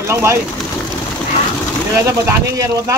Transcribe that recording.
रहा हूँ भाई, मुझे वैसे बताने की जरूरत ना।